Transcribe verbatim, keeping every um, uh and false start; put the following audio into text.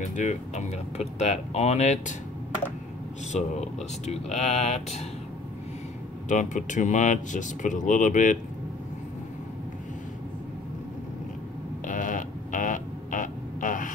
Gonna do, I'm gonna put that on it. So let's do that. Don't put too much, just put a little bit. Uh, uh, uh, uh.